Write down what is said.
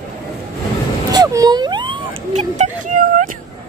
Mummy कितना cute.